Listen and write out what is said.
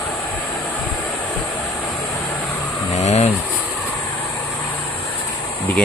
Yan. Bigay.